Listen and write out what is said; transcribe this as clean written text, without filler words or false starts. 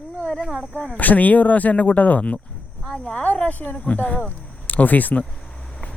വരെ നടക്കാനുണ്ട്. പക്ഷെ നീ ഒരു പ്രാവശ്യം എന്നെ കൂട്ടാതെ വന്നു. ആ, ഞാൻ ഒരു പ്രാവശ്യം ഇവനെ കൂട്ടാതെ വന്നു. ഓഫീസിൽ നിന്ന്.